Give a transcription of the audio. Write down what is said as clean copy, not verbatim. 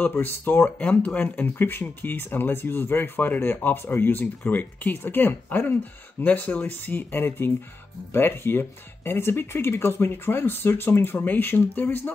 Developers store end-to-end encryption keys and lets users verify that their apps are using the correct keys. Again, I don't necessarily see anything bad here, and it's a bit tricky because when you try to search some information, there is not